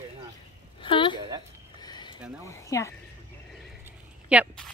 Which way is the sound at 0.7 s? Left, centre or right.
Centre.